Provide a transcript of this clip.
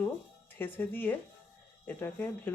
থেসে দিয়ে এটাকে ঢেলে।